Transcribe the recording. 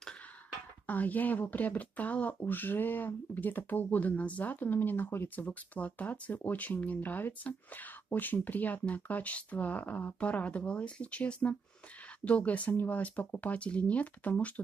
Я его приобретала уже где-то полгода назад. Он у меня находится в эксплуатации. Очень мне нравится. Очень приятное качество, порадовало, если честно. Долго я сомневалась, покупать или нет, потому что